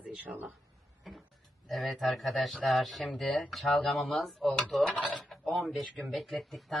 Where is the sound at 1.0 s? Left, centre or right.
Centre.